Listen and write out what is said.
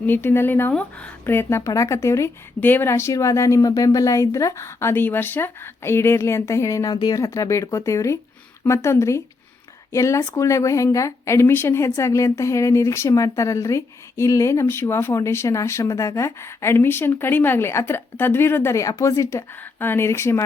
ನಿಟ್ಟಿನಲ್ಲಿ ನಾವು ಪ್ರಯತ್ನ ಪಡಾಕತ್ತೇವ್ರಿ. ದೇವರ ಆಶೀರ್ವಾದ, ನಿಮ್ಮ ಬೆಂಬಲ ಇದ್ರೆ ಅದು ಈ ವರ್ಷ ಈಡೇರಲಿ ಅಂತ ಹೇಳಿ ನಾವು ದೇವ್ರ ಹತ್ರ ಬೇಡ್ಕೋತೇವ್ರಿ. ಮತ್ತೊಂದು ರೀ, ಎಲ್ಲ ಸ್ಕೂಲ್ನಾಗೂ ಹೆಂಗೆ ಅಡ್ಮಿಷನ್ ಹೆಚ್ಚಾಗಲಿ ಅಂತ ಹೇಳಿ ನಿರೀಕ್ಷೆ ಮಾಡ್ತಾರಲ್ರಿ, ಇಲ್ಲೇ ನಮ್ಮ ಶಿವ ಫೌಂಡೇಶನ್ ಆಶ್ರಮದಾಗ ಅಡ್ಮಿಷನ್ ಕಡಿಮೆ ಆಗಲಿ, ಅತ್ರ ತದ್ವಿರುದ್ಧ ರೀ, ಅಪೋಸಿಟ್ ನಿರೀಕ್ಷೆ.